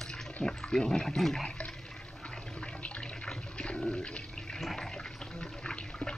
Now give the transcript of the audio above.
That feels like a big one.